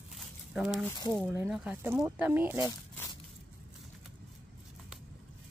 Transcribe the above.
กำลังโผล่เลยเนาะค่ะ ตะมุตะมิเลย